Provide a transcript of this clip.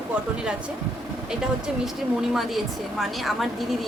কটনের আছে। এটা হচ্ছে মিষ্টির মণিমা দিয়েছে, মানে আমার দিদি।